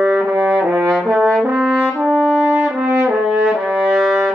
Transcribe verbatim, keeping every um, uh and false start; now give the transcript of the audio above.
(no speech)